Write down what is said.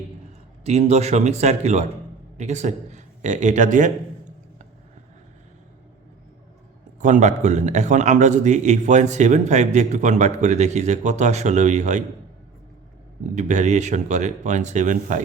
3.4 kilowatt, ঠিক আছে? এটা দিয়ে কনভার্ট করলেন। এখন আমরা যদি এই 0.75 দিয়ে একটু কনভার্ট করে দেখি যে কত আসলে ওই হয়, ভ্যারিয়েশন করে 0.75।